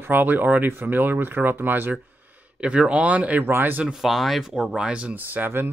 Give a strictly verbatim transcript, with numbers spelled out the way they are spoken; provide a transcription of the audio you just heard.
Probably already familiar with Curveoptimizer. If you're on a Ryzen five or Ryzen seven,